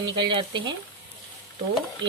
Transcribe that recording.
निकल जाते हैं। तो ये।